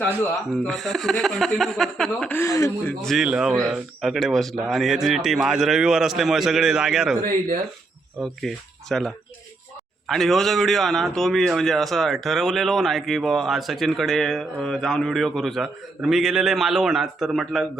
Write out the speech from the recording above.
चालू हा, तो आता पुढे कंटिन्यू करतलो माझो मुलगो. झील हो, अकडे बसलो आणि हे तुझी टीम आज रविवार असल्यामुळे सगळे जाग्यार हो. मित्र इल्यात. ओके, चला. आणि ह्यो जो व्हिडिओ आहे ना, तो मी म्हणजे असं ठरवलेलो नाही की बुवा आज सचिनकडे जाऊन व्हिडिओ करूचा. तर मी गेलेले मालवणात, तर म्हटलं.